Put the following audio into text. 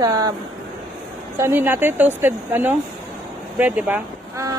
Sa ano natin, toasted, ano, bread, di ba?